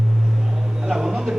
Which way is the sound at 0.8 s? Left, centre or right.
Centre.